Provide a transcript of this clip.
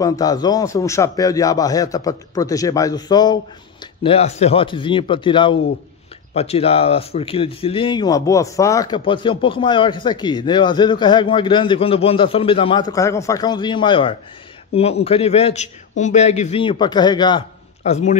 Espantar as onças, um chapéu de aba reta para proteger mais o sol, né? A serrotezinha para tirar as forquilhas de estilingue, uma boa faca, pode ser um pouco maior que essa aqui, né? Às vezes eu carrego uma grande, quando eu vou andar só no meio da mata, eu carrego um facãozinho maior. Um canivete, um bagzinho para carregar as munições.